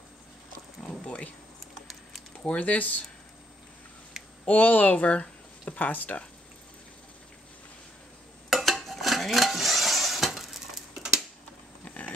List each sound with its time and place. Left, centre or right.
1.0 s speech: left
2.3 s speech: left
4.5 s speech: left
8.5 s stir: centre
11.8 s vehicle: left